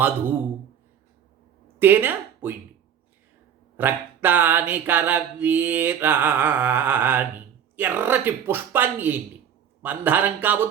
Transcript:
మధు తేనె పోయింది. రక్తాని కరవీరాని ఎర్రటి పుష్పాన్ని వేయండి. మందారం కావచ్చు.